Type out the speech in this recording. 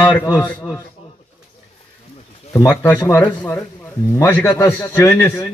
کُس۔ تہٕ مقطع چھُم عرض، مشگتس چٲنِس۔